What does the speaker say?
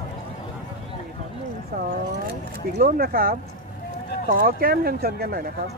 ครับหนึ่งสองอีกรูปนะครับ ขอแก้มชนๆกันหน่อยนะครับ